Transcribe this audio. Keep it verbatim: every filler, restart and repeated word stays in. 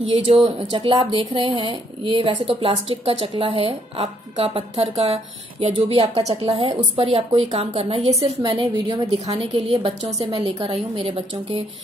ये जो चकला आप देख रहे हैं, ये वैसे तो प्लास्टिक का चकला है, आपका पत्थर का या जो भी आपका चकला है उस पर ही आपको ये काम करना है। ये सिर्फ मैंने वीडियो में दिखाने के लिए बच्चों से मैं लेकर आई हूँ, मेरे बच्चों के।